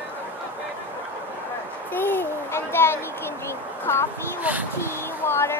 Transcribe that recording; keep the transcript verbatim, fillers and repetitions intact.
And then you can drink coffee, tea, water.